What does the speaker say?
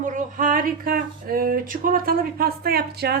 Hamuru harika, çikolatalı bir pasta yapacağız.